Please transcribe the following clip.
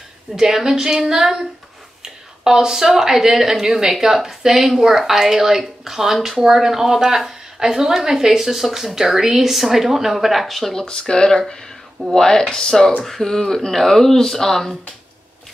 damaging them. Also, I did a new makeup thing where I like contoured and all that. I feel like my face just looks dirty, so I don't know if it actually looks good or what, so who knows.